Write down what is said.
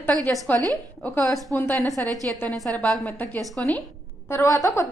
మెత్తగా చేసుకోవాలి. ఒక స్పూన్తో అయినా సరే చేత్తో అయినా సరే బాగా మెత్తగా చేసుకొని తర్వాత.